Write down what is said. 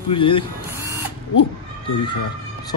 Speed ये देख, ओ तेरी खैर।